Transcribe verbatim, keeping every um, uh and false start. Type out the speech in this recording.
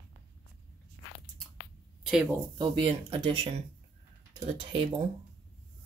Table. It'll be an addition to the table.